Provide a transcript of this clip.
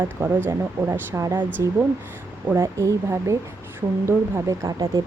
করো যেন ওরা সারা জীবন ওরা এইভাবে সুন্দরভাবে কাটাতে।